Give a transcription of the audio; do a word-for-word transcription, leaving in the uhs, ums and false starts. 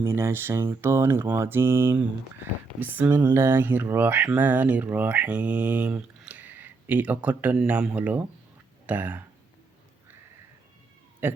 মিনাশ শাইতানির রাজিম। বিসমিল্লাহির রহমানির রহিম। এই অক্ষরটার নাম হলো তা।